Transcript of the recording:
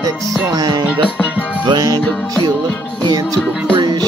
Slanger, banger, killer, into a fresh.